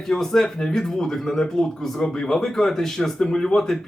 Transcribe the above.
серпня відводок на неплодку зробив, а ви кажете, що стимулювати.